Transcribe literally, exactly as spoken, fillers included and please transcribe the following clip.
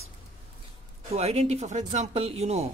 To identify, for example, you know.